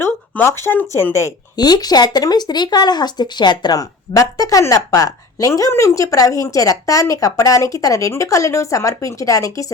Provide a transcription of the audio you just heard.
మోక్షానికి చెందాయి. ఈ క్షేత్రమే శ్రీకాళహస్తి క్షేత్రం. భక్త కన్నప్ప లింగం నుంచి ప్రవహించే రక్తాన్ని కప్పడానికి తన రెండు కళ్ళను సమర్పించడానికి.